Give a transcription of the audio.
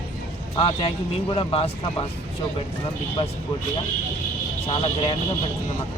Thank you. మేము కూడా boss కా బాస్ షో పెడుతున్నాం, బిగ్ బాస్ పోటీగా చాలా గ్రాండ్గా పెడుతున్నాం అక్కడ.